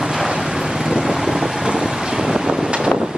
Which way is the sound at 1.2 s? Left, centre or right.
Centre.